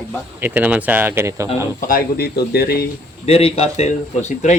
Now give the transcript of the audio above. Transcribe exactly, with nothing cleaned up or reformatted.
Iba. Ito naman sa ganito. Ang pakain ko dito, dairy, dairy cattle concentrate.